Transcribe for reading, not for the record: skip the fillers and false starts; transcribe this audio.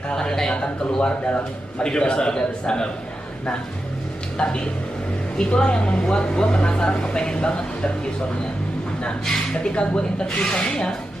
Kalah yang akan keluar dalam maju dalam Tiga besar. Tiga besar. Benar. Nah, tapi itulah yang membuat gue penasaran, kepengen banget interview Sonia. Nah, ketika gue interview Sonia,